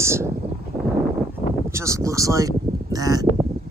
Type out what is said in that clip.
Just looks like that.